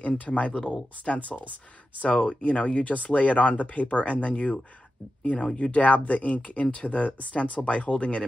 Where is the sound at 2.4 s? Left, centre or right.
Left.